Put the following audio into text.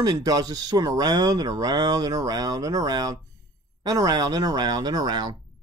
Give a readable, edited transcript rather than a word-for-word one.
Does is swim around and around and around and around and around and around and around.